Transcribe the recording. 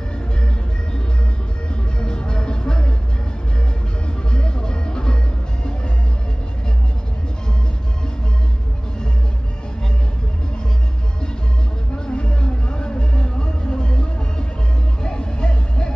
Para González, Diego. Para toda la gente bailadora de El Salvador y de Guatemala.